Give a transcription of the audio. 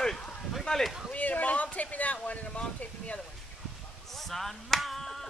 We need a mom taping that one and a mom taping the other one. Sana.